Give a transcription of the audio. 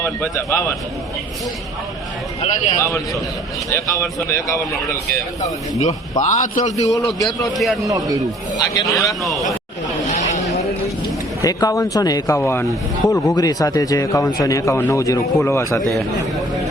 52, 50, 52, 5200, 5100 ને 51 નો હડલ કે. જો પાછળથી ઓલો કેતો ત્યાર ન કર્યું. આ કેટલું હે? 5151, ફૂલ ઘૂઘરી સાથે છે. 5151, 9 0, ફૂલ હવા સાથે.